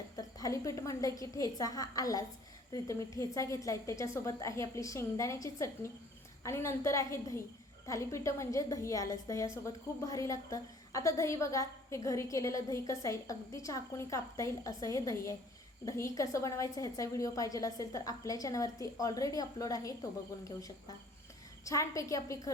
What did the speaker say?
तर थालीपीठ म्हणलं की ठेचा हा आलाच. तर इथं मी ठेचा घेतला आहे, त्याच्यासोबत आहे आपली शेंगदाण्याची चटणी आणि नंतर आहे दही. थालीपीठं म्हणजे दही आलंच, दह्यासोबत खूप भारी लागतं. आता दही बघा, हे घरी केलेलं दही कसं आहे, अगदी चाकूनी कापता येईल असं हे दही आहे. दही कसं बनवायचं ह्याचा व्हिडिओ पाहिजे असेल तर आपल्या चॅनलवरती ऑलरेडी अपलोड आहे, तो बघून घेऊ शकता. छानपैकी आपली.